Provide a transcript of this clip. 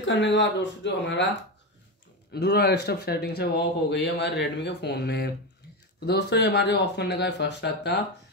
करने के बाद दोस्तों जो हमारा do not disturb setting से ऑफ हो गई है हमारे रेडमी के फ़ोन में। तो दोस्तों ये हमारे ऑफ करने का फर्स्ट स्टेप था।